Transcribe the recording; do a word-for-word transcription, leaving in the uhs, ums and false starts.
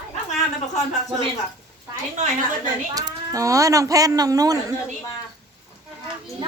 พักมาแม่ประคอนพักเชิญค่ะ เล็กหน่อยนะเบิดเดี๋ยวนี้ โอ้ยน้องแพนน้องนุ่น เดี๋ยวนี้ มา